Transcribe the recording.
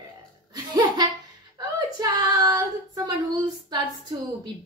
Oh, child, someone who starts to be